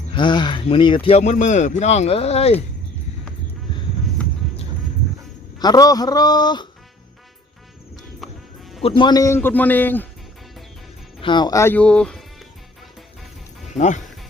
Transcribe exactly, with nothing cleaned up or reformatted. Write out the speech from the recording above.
ฮ่ามื้อนี้ก็เที่ยวมืดมือพี่น้องเอ้ย Hello, hello, good morning, good morning, how are you? เนาะ.